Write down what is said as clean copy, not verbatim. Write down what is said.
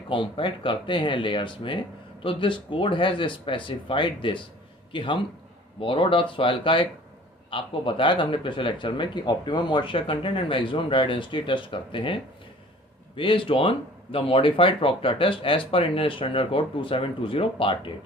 Compact करते हैं layers में, तो this code has specified this कि हम बोरोड अर्थ सॉइल का एक आपको बताया था हमने पिछले लेक्चर में कि optimum moisture content and maximum dry density test करते हैं based on the modified Proctor test as per Indian standard code 2720 part 8।